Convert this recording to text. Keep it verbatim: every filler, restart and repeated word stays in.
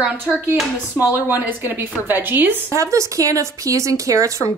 Ground turkey, and the smaller one is gonna be for veggies. I have this can of peas and carrots from